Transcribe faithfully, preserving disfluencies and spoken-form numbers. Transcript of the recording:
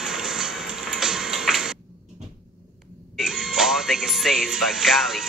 All they can say is by golly.